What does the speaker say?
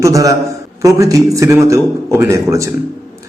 ধারা প্রভৃতি সিনেমাতেও অভিনয় করেছেন।